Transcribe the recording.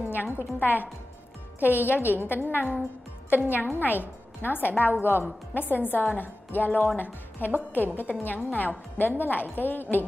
Nhắn của chúng ta. Thì giao diện tính năng tin nhắn này nó sẽ bao gồm Messenger nè, Zalo nè, hay bất kỳ một cái tin nhắn nào đến với lại cái điện.